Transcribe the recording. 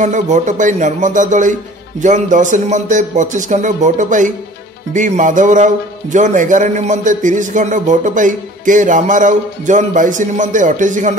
ଖଣ୍ଡ ଭୋଟ ପାଇ ନର୍ମଦା ଦଳେଇ, ଜୋନ୍ 10 ନିମନ୍ତେ 25 ଖଣ୍ଡ ଭୋଟ ପାଇ ବି ମାଧବ ରାଓ, ଜୋନ୍ 11 ନିମନ୍ତେ 30 ଖଣ୍ଡ ଭୋଟ ପାଇ କେ ରାମାରାଓ, ଜୋନ୍ 22 ନିମନ୍ତେ 28 ଖଣ୍ଡ।